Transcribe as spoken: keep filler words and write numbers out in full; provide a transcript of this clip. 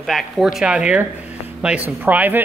Back porch out here, nice and private.